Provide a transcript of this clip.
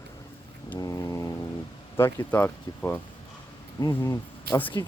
Так і так, типа. Угу. А скільки?